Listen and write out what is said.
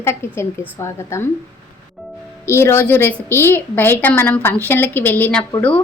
కిచెన్కి స్వాగతం. ఈరోజు రెసిపీ బయట మనం ఫంక్షన్లకి వెళ్ళినప్పుడు.